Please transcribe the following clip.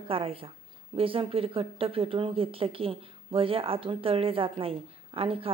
करायचा. बेसन पीठ घट्ट फेटून घेतलं की भजे आतून तळले जात नाही आणि.